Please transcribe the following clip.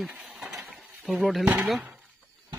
ফুলগুলো ঢেলে দিল।